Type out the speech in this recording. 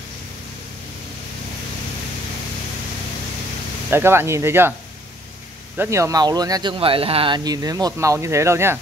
Đấy, các bạn nhìn thấy chưa? Rất nhiều màu luôn nhá, chứ không phải là nhìn thấy một màu như thế đâu nhá.